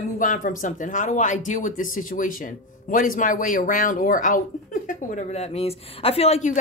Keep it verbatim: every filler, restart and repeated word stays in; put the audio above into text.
Move on from something? How do I deal with this situation? What is my way around or out? Whatever that means. I feel like you